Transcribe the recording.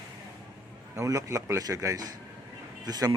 Namulaklak pala siya, guys. Ito sa.